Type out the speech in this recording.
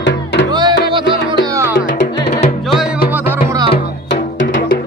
জয় বাবা ধর্মরাজ, জয় বাবা ধর্মরাজ।